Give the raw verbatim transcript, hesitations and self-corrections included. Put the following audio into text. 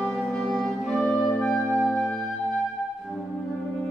(no speech)